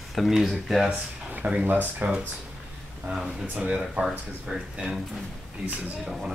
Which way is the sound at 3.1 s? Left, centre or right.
Right.